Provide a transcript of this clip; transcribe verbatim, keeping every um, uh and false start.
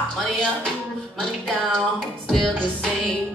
Money up, money down, still the same.